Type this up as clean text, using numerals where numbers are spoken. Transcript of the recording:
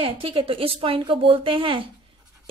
ठीक है, तो इस पॉइंट को बोलते हैं।